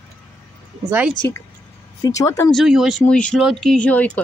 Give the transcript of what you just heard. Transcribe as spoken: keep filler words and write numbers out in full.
Зайчик, ты чего там жуешь, мой сладкий зайка?